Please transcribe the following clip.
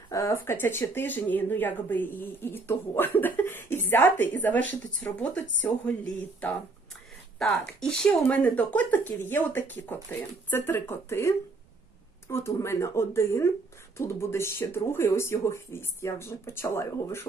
В котячі тижні, ну якби і того, і взяти, і завершити цю роботу цього літа. Так, і ще у мене до котиків є отакі коти. Це три коти. От у мене один, тут буде ще другий, ось його хвіст. Я вже почала його вишивати.